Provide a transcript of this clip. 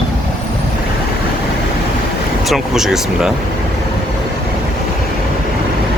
트렁크 보시겠습니다.